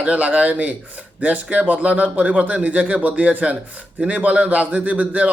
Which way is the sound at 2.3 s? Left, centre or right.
Right.